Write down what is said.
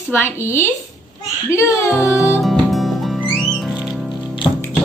One is blue.